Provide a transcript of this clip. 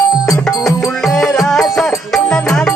அன்பு உள்ள ராசா உன்னை நான்.